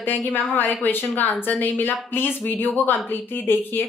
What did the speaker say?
हैं कि मैम हमारे क्वेश्चन का आंसर नहीं मिला, प्लीज वीडियो को कंप्लीटली देखिए।